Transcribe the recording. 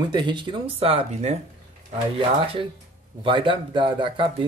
Muita gente que não sabe, né? Aí acha, vai da cabeça.